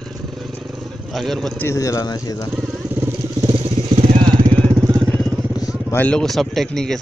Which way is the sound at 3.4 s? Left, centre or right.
Right.